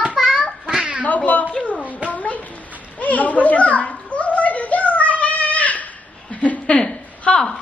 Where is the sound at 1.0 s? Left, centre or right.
Left.